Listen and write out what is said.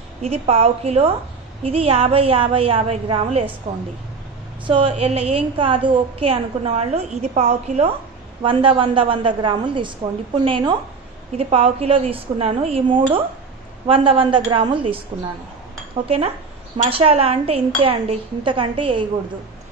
ఇది పావు కిలో, ఇది 50 50 50 గ్రాములు వేసుకోండి. సో ఏం కాదు ఓకే అనుకున్న వాళ్ళు ఇది పావు కిలో 100 100 100 గ్రాములు తీసుకోండి. ఇప్పుడు నేను ఇది పావు కిలో తీసుకున్నాను, ఈ మూడు 100 100 గ్రాములు తీసుకున్నాను. ఓకేనా? మసాలా అంటే ఇంతే అండి, ఇంతకంటే వేయకూడదు.